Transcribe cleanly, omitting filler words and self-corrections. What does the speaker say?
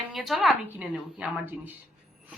নিয়ে চলো, আমি কিনে নেবো কি আমার জিনিস।